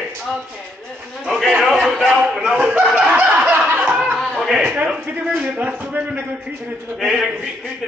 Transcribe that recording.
Okay. Okay, now we go back. Okay. Vet du, vel, näköinen. Ei,